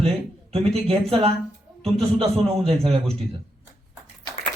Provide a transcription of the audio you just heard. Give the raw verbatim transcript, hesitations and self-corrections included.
तुम्ही ते घेत चला, तुमचं सुद्धा सोनं होऊन जाईल सगळ्या गोष्टीचं.